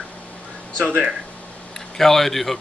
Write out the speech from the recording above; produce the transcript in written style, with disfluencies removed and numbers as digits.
So there. Callie, I do hope